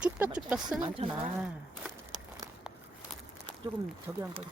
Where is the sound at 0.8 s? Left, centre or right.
Right.